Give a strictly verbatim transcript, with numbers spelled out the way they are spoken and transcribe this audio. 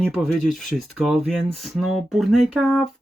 Nie powiedzieć wszystko, więc no Burneika.